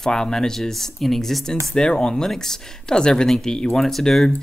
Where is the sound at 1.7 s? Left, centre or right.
Left.